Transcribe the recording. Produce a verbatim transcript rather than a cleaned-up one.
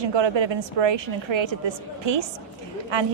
And got a bit of inspiration and created this piece. And he